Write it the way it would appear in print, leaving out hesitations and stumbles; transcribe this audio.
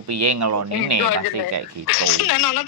Piye ngelonine pasti kayak gitu. Senenono.